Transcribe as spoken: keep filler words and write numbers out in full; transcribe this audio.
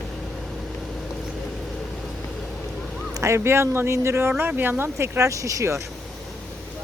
Hayır, bir yandan indiriyorlar, bir yandan tekrar şişiyor.